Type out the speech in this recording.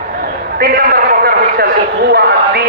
তিন নম্বর প্রকার হচ্ছে আল-উখুওয়া।